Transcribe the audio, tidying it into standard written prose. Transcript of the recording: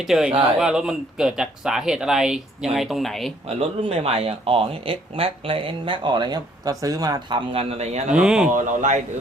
เจออีกนะว่ารถมันเกิดจากสาเหตุอะไรยังไงตรงไหน เหมือนรถรุ่นใหม่ๆอย่างออกเงี้ย X Max อะไร N Max ออกอะไรเงี้ยก็ซื้อมาทำกันอะไรเงี้ยแล้วก็พอเราไล่